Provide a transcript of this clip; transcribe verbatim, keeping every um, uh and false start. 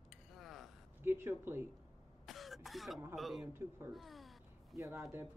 Get your plate. She talking about her damn tooth hurt. You got that.